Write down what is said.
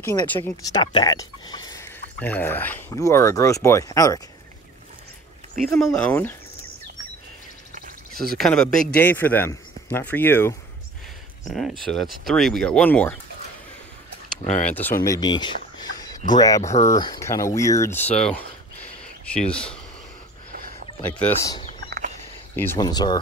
Licking that chicken. Stop that. You are a gross boy. Alarick, leave them alone. This is a kind of a big day for them, not for you. All right, so that's three. We got one more. All right, this one made me grab her kind of weird, so she's like this. These ones are